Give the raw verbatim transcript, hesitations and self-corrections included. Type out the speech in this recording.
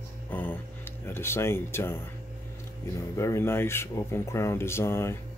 Um, at the same time. You know, very nice open crown design.